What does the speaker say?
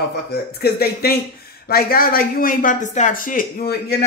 Motherfucker. Because they think, like, God, like, you ain't about to stop shit. You know.